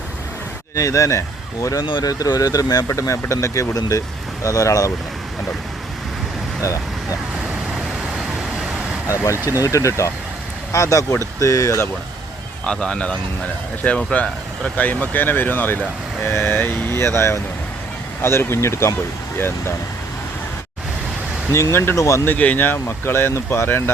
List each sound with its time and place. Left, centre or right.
0.8 s speech: left
1.6 s speech: left
2.9 s speech: left
6.6 s speech: left
9.3 s speech: right
9.6 s speech: left
12.6 s speech: centre; by 19.7 s left
21.5 s speech: left
21.9 s speech: left
22.3 s speech: left